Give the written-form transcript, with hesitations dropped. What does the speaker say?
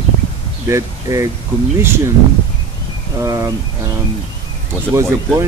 That a commission was appointed.